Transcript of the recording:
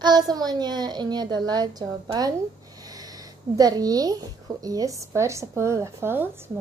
Halo semuanya, ini adalah jawaban dari kuis per 10 level.